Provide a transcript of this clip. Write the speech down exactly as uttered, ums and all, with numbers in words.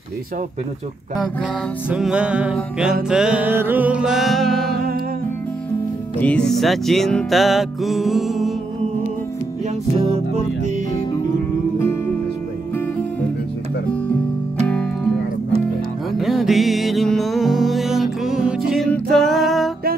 Iso ben ojo Semakin terulang kisah cintaku yang seperti dulu. Hanya dirimu yang ku cinta.